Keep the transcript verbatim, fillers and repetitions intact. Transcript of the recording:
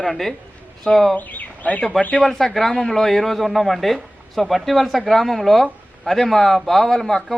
అండి. సో అయితే బట్టివలస గ్రామంలో ఈరోజు ఉన్నామండి. సో బట్టివలస గ్రామంలో అదే మా బావలు, మా అక్క.